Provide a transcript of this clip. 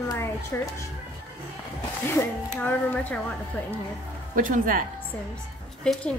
My church. And however much I want to put in here. Which one's that? Sims. 15.